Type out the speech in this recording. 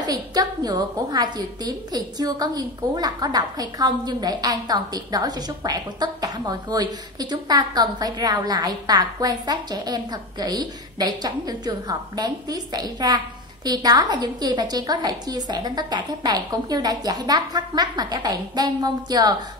Vì chất nhựa của hoa chiều tím thì chưa có nghiên cứu là có độc hay không, nhưng để an toàn tuyệt đối cho sức khỏe của tất cả mọi người thì chúng ta cần phải rào lại và quan sát trẻ em thật kỹ để tránh những trường hợp đáng tiếc xảy ra. Thì đó là những gì mà Trang có thể chia sẻ đến tất cả các bạn, cũng như đã giải đáp thắc mắc mà các bạn đang mong chờ.